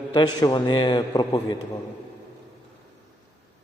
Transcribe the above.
Те, що вони проповідували.